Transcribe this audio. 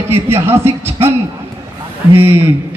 ऐतिहासिक क्षण ये।